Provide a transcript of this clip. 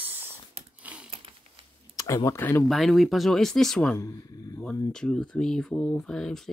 And what kind of binary puzzle is this one? 1, 2, 3, 4, 5, 6.